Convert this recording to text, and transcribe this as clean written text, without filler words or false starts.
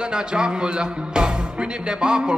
And a joyful, rhythm them awful.